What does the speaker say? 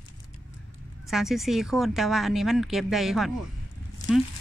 34 โคน แต่ว่าอันนี้มันเก็บได้ฮอด